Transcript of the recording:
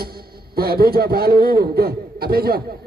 ကဲအဖေကျော်ဘာလို့လဲကဲအဖေကျော်။